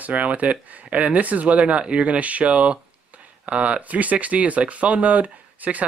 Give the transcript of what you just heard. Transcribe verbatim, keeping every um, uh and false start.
Around with it. And then this is whether or not you're gonna show uh, three sixty is like phone mode, six hundred.